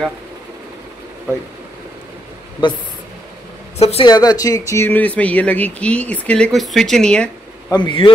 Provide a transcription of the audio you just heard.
भाई। बस सबसे ज़्यादा अच्छी एक चीज़ मुझे इसमें ये लगी कि इसके लिए कोई स्विच नहीं है, हम